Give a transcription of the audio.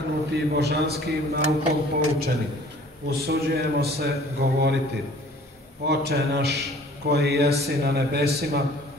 I božanskim naukom poučeni, usuđujemo se govoriti. Oče naš koji jesi na nebesima,